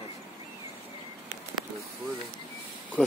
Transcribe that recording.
Qua.